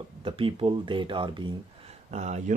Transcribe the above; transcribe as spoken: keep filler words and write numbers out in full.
the people that are being uh, you.